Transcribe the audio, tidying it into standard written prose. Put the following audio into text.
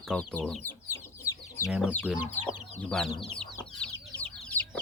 เก้าตัว แม่มือปืนอยู่บ้านครับ